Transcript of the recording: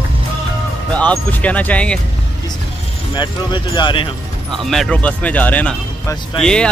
तो आप कुछ कहना चाहेंगे? मेट्रो में तो जा रहे हैं हम। हाँ, मेट्रो बस में जा रहे हैं ना। First time. ये।